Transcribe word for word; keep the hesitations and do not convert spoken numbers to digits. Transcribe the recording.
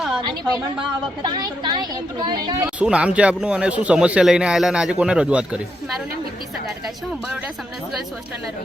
આની પહેલા કાંઈ કાંઈ ઇમ્પ્રુવમેન્ટ. શું નામ છે આપનું અને શું સમસ્યા લઈને આવેલા અને આજે કોને રજૂઆત કરી? મારું નામ દીપ્તિ સગારકા છે. હું બરોડા સમરસ ગર્લ્સ હોસ્ટેલમાં રહું.